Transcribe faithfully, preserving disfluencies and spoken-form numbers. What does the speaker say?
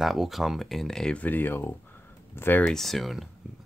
That will come in a video very soon.